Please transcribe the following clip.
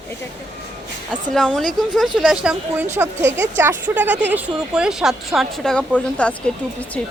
এটা একটা। আসসালামু আলাইকুম স্যার, চলে আসলাম কুইন শপ থেকে। 400 টাকা থেকে শুরু করে 700-800 টাকা পর্যন্ত আজকে 2 পিস 3।